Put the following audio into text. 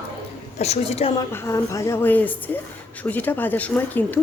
তা সুজিটা আমার ভাজা হয়ে এসছে। সুজিটা ভাজার সময় কিন্তু